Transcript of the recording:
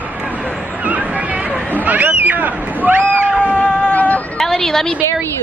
Melody, let me bury you.